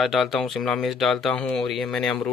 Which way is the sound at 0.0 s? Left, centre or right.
Centre.